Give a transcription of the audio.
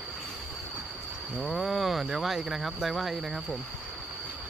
โอ้เดี๋ยวว่าอีกนะครับ ได้ว่าอีกนะครับผม